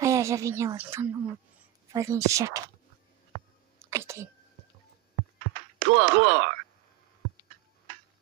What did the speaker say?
Ja zawinęłam tam fucking shit. I did. Gloar.